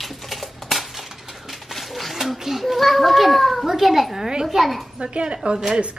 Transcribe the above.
Okay. Look at it. Look at it. All right. Look at it. Look at it. Oh, that is